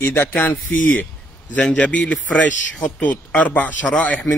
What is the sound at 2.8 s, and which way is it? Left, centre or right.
Speech, centre.